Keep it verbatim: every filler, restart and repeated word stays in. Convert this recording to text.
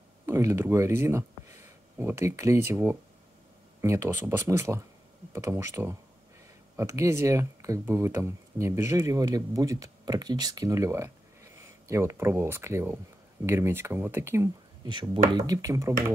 Ну или другая резина. Вот, и клеить его нету особо смысла, потому что адгезия, как бы вы там не обезжиривали, будет практически нулевая. Я вот пробовал, склеивал герметиком вот таким, еще более гибким пробовал.